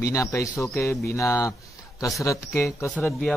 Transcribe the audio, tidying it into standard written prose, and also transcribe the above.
बिना पैसों के, बिना कसरत के। कसरत भी।